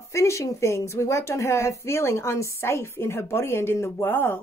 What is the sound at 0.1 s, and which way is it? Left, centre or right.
Speech, left.